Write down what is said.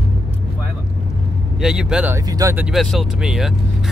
Forever. Yeah, you better. If you don't, then you better sell it to me, yeah?